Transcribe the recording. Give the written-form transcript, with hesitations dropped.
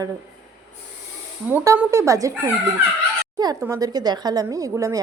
মোটামুটি budget friendly. আর তোমাদেরকে দেখালামই, এগুলো আমি।